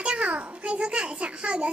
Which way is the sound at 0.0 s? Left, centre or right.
Right.